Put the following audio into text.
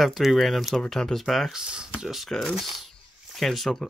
I have 3 random Silver Tempest packs, just because. Can't just open.